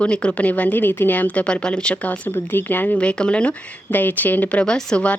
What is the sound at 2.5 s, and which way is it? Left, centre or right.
Speech, left.